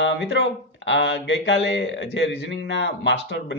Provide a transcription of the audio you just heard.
મિત્રો, ગઈકાલે જે રિઝનિંગના માસ્ટર.